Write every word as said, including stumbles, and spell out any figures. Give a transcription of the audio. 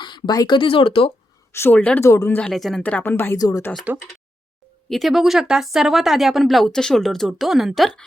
बाही कधी जोडतो? शोल्डर जोडून झाल्याच्या नंतर आपण बाही जोडत असतो. इथे बघू शकता, सर्वात आधी आपण ब्लाऊजचं शोल्डर जोडतो, नंतर.